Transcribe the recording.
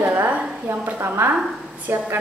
Adalah yang pertama, siapkan